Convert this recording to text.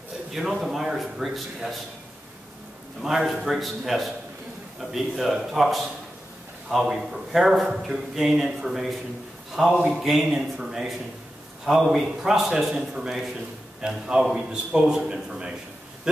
Do you know the Myers-Briggs test? The Myers-Briggs test talks how we prepare to gain information, how we gain information, how we process information, and how we dispose of information.